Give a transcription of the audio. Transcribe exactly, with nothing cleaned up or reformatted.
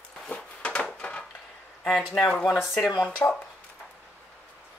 And now we want to sit them on top.